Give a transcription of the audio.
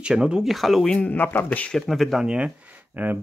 No Długie Halloween, naprawdę świetne wydanie.